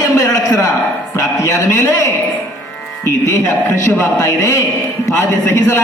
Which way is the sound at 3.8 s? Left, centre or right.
Left.